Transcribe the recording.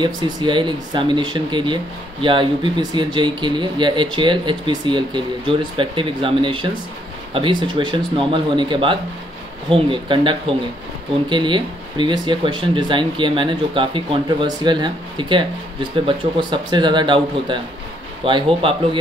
DFCCIL examination के लिए या UPPCL JE के लिए या HAL HPCL के लिए, जो रिस्पेक्टिव एग्जामिनेशंस अभी सिचुएशंस नॉर्मल होने के बाद होंगे, कंडक्ट होंगे, तो उनके लिए previous year question design किए मैंने, जो काफ़ी कंट्रोवर्शियल हैं, ठीक है, जिस पे बच्चों को सबसे ज़्यादा डाउट होता है। तो I hope आप लोग ये